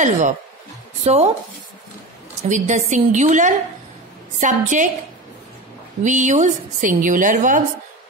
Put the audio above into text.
Verb. So with the singular subject we use singular verbs.